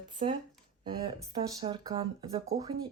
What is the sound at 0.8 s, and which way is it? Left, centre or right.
Speech, centre.